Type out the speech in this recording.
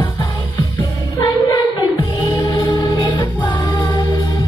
ฝันนั้นเป็นจริงในสักวัน